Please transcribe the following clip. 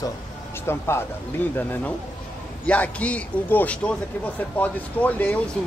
Só, estampada, linda, né não? E aqui o gostoso é que você pode escolher os